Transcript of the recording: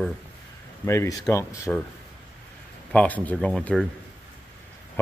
Maybe skunks or possums are going through.